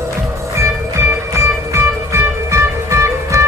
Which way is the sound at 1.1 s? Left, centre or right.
Right.